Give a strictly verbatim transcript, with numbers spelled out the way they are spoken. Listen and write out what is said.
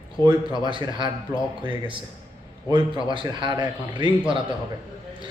ওই প্রবাসীর heart block হয়ে গেছে, ওই প্রবাসীর হার্ট এখন রিং পরাতে হবে।